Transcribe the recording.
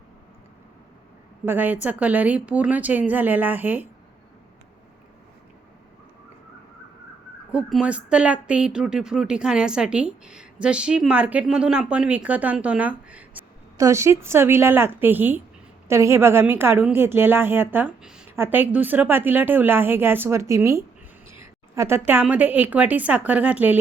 बघा, याचा कलरही पूर्ण चेंज झालेला आहे. खूप मस्त लागते ही टुटी फ्रुटी खाण्यासाठी. जशी मार्केटमधून आपण विकत आणतो ना तशीच चवीला लागते ही. तर हे बघा, मी काढून घेतलेलं आहे. आता एक दुसरं पातेलं ठेवलं आहे गॅसवरती मी. आता त्यामध्ये एक वाटी साखर घातलेली.